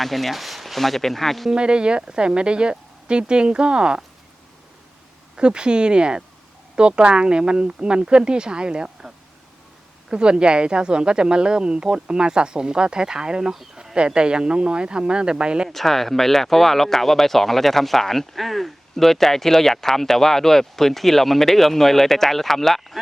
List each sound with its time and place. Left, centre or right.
0.0 s speech: centre
1.5 s speech: right
5.4 s speech: right
15.7 s speech: centre